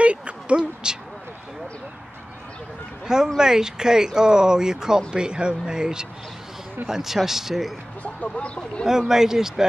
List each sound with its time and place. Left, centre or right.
0.0 s a sound: right
3.3 s speech: centre
8.0 s speech: left
8.8 s speech: centre